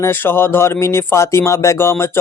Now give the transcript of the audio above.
সহধর্মিণী ফাতিমা বেগম।